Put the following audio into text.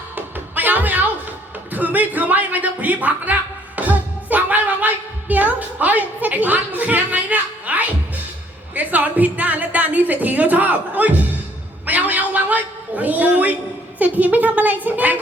ไม่เอาไม่เอา ถือมีดถือไม้ยังไงจะผีผลักนะ เออเศร วางไว้วางไว้ เดี๋ยว เฮ้ย เศรษฐี ไอ้พันมึงเคลียร์ไงเนี่ย เฮ้ย เกสรผิดด้านและด้านนี้เศรษฐีเขาชอบ เฮ้ยไม่เอาไม่เอาวางไว้โอ้ย เศรษฐีไม่ทำอะไรฉันแน่